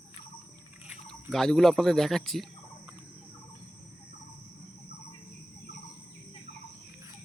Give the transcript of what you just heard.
গাছগুলো আপনাদের দেখাচ্ছি।